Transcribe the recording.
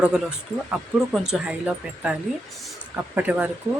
బుడగలు వస్తూ అప్పుడు కొంచెం హైలో పెట్టాలి. అప్పటి వరకు.